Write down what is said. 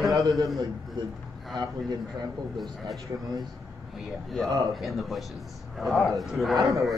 Other than the halfling getting trampled, there's extra noise. Oh, yeah. Yeah. Oh, okay. In the bushes. I don't know where.